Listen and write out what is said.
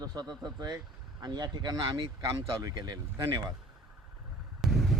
स्वतःच आहे आणि या ठिकाणी आम्ही काम चालू केलेलं. धन्यवाद.